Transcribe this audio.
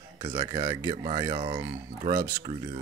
Because I gotta get my grub screw to